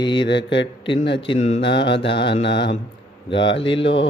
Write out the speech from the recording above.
చీర కట్టిన చిన్నదానా గాలిలో.